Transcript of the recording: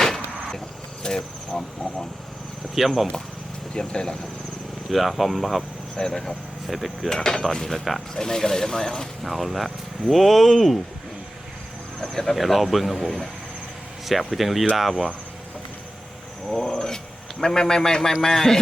ใส่หอมหอมหอม กระเทียมพร้อมบ่ กระเทียมใส่แล้วครับ เกลือพร้อมบ่ครับ ใส่แล้วครับ ใส่แต่เกลือครับตอนนี้แล้วกะ ใส่ในก็ได้จักหน่อยเอา เอาละว้าว เดี๋ยวรอเบิ่งครับผมแซ่บคือจังลีลาบ่ โอ้ยไม่ไม่ไม่ไม่ไม่ไม่